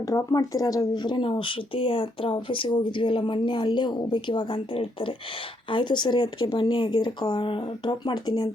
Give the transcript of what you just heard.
Drop ಮಾಡ್ತೀರಾ ರವಿ ಅವರೇ, ನಾವು ಶ್ರುತಿ ಹತ್ರ ಆಫೀಸಿಗೆ ಹೋಗಿದ್ವಿ ಅಲ್ಲ ಮೊನ್ನೆ, ಅಲ್ಲೇ ಹೋಗ್ಬೇಕು ಇವಾಗ ಅಂತ ಹೇಳ್ತಾರೆ. ಆಯಿತು ಸರಿ, ಅದಕ್ಕೆ ಬನ್ನಿ ಹಾಗಿದ್ರೆ ಡ್ರಾಪ್ ಮಾಡ್ತೀನಿ ಅಂತ.